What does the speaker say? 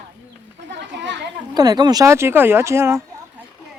Koj niam koj mus saib tsi koj yuav tsi los?